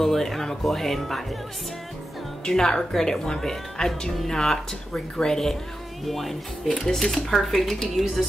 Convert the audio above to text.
Bullet and I'm gonna go ahead and buy this. Do not regret it one bit. I do not regret it one bit. This is perfect. You could use this.